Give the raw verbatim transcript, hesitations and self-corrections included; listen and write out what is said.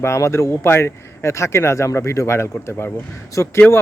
বা আমাদের উপায় থাকে না যে আমরা ভিডিও ভাইরাল করতে পারবো। সো কেউ।